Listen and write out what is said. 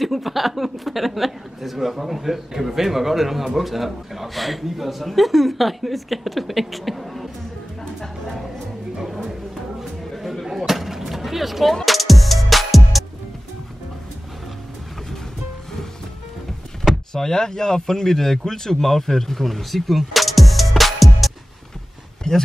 Du er bare uden for den her. Det er sgu da fucking fedt. Jeg kan bevæge mig godt i de her bukser her. Jeg kan nok bare ikke lige gøre sådan. Nej, det skal du ikke. 80 kroner. Så ja, jeg har fundet mit guldtuben outfit. Nu kommer der musik på. Jeg